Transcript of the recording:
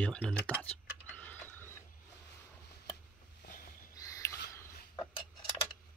وحده اللي طاحت.